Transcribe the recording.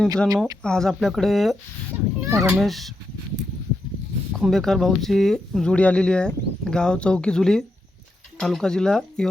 मित्रांनो, आज आपल्याकडे रमेश कुंभेकर भाऊची जोडी आलेली आहे. गाव चौकी जुली, तालुका जिल्हा.